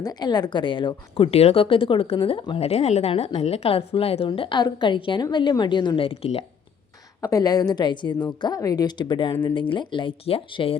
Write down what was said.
എല്ലാവർക്കും അറിയാലോ. കുട്ടികൾക്കൊക്കെ ഇത് കൊടുക്കുന്നത് വളരെ നല്ലതാണ്. നല്ല കളർഫുൾ ആയതുകൊണ്ട് അവർക്ക് കഴിക്കാനും വലിയ മടിയൊന്നും ഉണ്ടായിരിക്കില്ല. അപ്പോൾ എല്ലാവരും ഒന്ന് ട്രൈ ചെയ്ത് നോക്കുക. വീഡിയോ ഇഷ്ടപ്പെടുകയാണെന്നുണ്ടെങ്കിൽ ലൈക്ക് ചെയ്യുക, ഷെയർ.